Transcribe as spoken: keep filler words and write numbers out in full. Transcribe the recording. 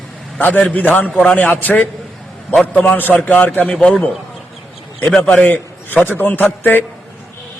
তাদের বিধান কোরআনে আছে। বর্তমান সরকারকে আমি বলবো এ ব্যাপারে সচেতন থাকতে।